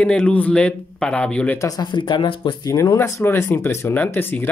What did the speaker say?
Tiene luz LED para violetas africanas, pues tienen unas flores impresionantes y